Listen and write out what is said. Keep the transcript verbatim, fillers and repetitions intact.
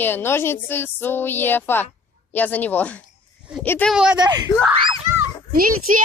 Ножницы, суефа. Я за него. И ты вода. Не лети.